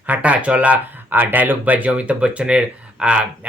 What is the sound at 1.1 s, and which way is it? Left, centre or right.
Speech, right.